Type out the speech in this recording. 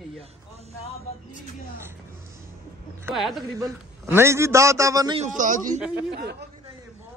है तकरीबन। नहीं जी, दावा नहीं उस्ताद जी।